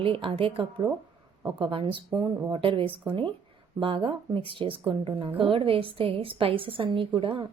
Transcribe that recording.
మళ్ళీ అదే కప్లో ఒక 1 స్పూన్ వాటర్ వేసుకొని బాగా మిక్స్ చేసుకుంటున్నాను. కర్డ్ వేస్తే స్పైసెస్ అన్నీ కూడా